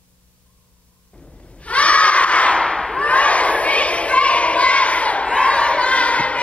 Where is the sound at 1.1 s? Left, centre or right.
Left.